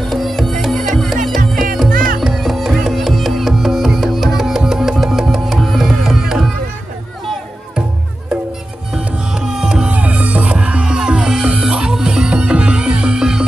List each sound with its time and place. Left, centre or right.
0.0 s music: centre
5.3 s tabla: centre
8.9 s music: centre
9.8 s music: right; by 13.5 s centre